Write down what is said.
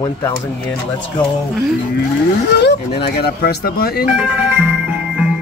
1,000 yen, let's go. And then I got to press the button.